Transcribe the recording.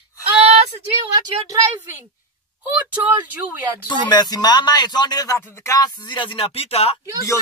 Oh, sijui what you're driving. Who told you we are driving? Tumesimama, it's only that the cars zile zinapita ndio.